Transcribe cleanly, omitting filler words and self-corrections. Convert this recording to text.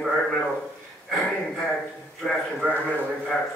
Environmental impact, draft environmental impact.